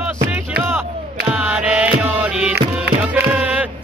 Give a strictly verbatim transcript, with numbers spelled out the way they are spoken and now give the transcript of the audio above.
義弘、誰より強く。